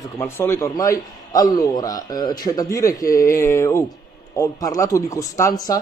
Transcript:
Come al solito ormai. Allora, c'è da dire che ho parlato di costanza.